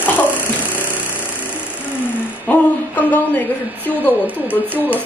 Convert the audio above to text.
哦，刚刚那个是揪的我肚子揪的。